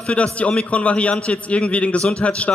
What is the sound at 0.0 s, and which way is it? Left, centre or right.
A man's voice, left.